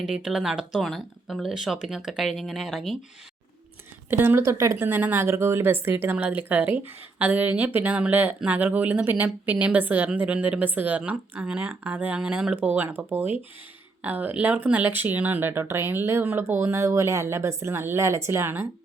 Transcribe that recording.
വേണ്ടിയിട്ടുള്ള നടത്തമാണ്. നമ്മൾ ഷോപ്പിങ്ങൊക്കെ കഴിഞ്ഞിങ്ങനെ ഇറങ്ങി. പിന്നെ നമ്മൾ തൊട്ടടുത്ത് തന്നെ നാഗർകോവിൽ ബസ് കിട്ടി, നമ്മളതിൽ കയറി. അത് കഴിഞ്ഞ് പിന്നെ നമ്മൾ നാഗർകോവിലിൽ നിന്ന് പിന്നെയും ബസ് കയറണം, തിരുവനന്തപുരം ബസ് കയറണം. അങ്ങനെ നമ്മൾ പോവുകയാണ്. അപ്പോൾ പോയി എല്ലാവർക്കും നല്ല ക്ഷീണമുണ്ട് കേട്ടോ. ട്രെയിനിൽ നമ്മൾ പോകുന്നത് പോലെ അല്ല, ബസ്സിൽ നല്ല അലച്ചിലാണ്.